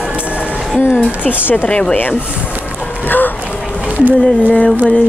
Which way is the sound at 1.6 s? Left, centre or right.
Left.